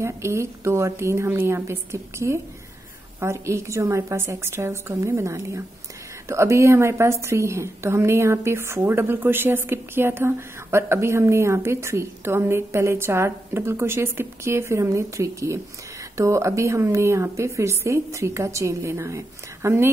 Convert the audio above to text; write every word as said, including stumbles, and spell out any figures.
एक, दो और तीन हमने यहाँ पे स्किप किए और एक जो हमारे पास एक्स्ट्रा है उसको हमने बना लिया। तो अभी ये हमारे पास थ्री हैं, तो हमने यहाँ पे four double crochet skip किया था और अभी हमने यहाँ पे थ्री, तो हमने पहले चार double crochet skip किए, फिर हमने थ्री किए। तो अभी हमने यहाँ पे फिर से थ्री का चेन लेना है। हमने।